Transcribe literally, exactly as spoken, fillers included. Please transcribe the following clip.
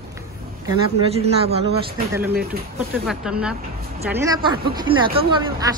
কেন আপনারা যদি না ভালোবাসতেন তাহলে আমি একটু করতে পারতাম না, জানি না পারবো কি না, তবু আমি।